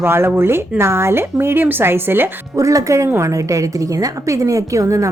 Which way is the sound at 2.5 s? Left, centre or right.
Right.